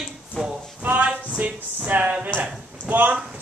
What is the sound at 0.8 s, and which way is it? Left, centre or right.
Speech, right.